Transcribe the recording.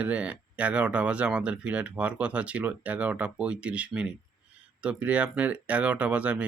11টা বাজে আমাদের ফ্লাইট হওয়ার কথা ছিল 11টা 35 মিনিট। তো প্রায় আপনার 11টা বাজে আমি।